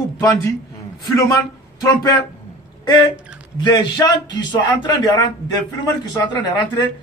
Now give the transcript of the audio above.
Bandits, philomanes, trompeurs et les gens qui sont en train de rentrer, des philomanes qui sont en train de rentrer.